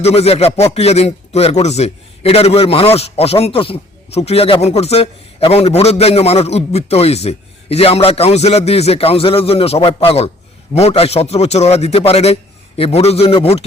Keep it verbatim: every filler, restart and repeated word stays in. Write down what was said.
মাধ্যমে যে একটা প্রক্রিয়া দিন তৈরি করেছে, এটার উপর মানুষ অসন্ত সুক্রিয়া জ্ঞাপন করছে এবং ভোটের জন্য মানুষ উদ্বৃত্ত হয়েছে। এই যে আমরা কাউন্সিলর দিয়েছে, কাউন্সিলরের জন্য সবাই পাগল। ভোট আজ সতেরো বছর ওরা দিতে পারে নাই, এই ভোটের জন্য ভোট।